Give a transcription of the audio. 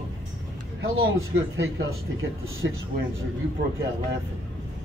How long is it going to take us to get to 6 wins? And you broke out laughing.